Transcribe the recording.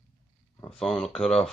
My phone will cut off.